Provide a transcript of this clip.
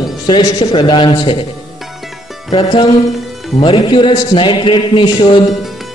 શ્રેષ્ઠ પ્રદાન છે. પ્રથમ મર્ક્યુરસ નાઇટ્રેટની શોધ.